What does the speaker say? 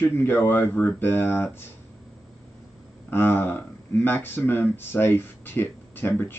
Shouldn't go over about maximum safe tip temperature.